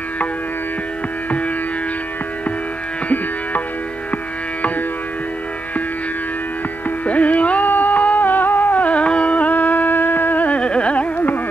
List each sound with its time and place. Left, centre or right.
7.1 s music: left